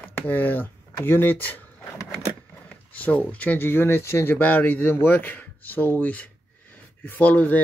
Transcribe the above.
unit. So change the unit, change the battery, didn't work. So we follow the